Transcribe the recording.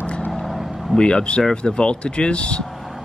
We observe the voltages.